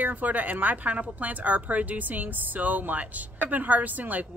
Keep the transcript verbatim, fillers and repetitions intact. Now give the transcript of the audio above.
Here in Florida, and my pineapple plants are producing so much. I've been harvesting like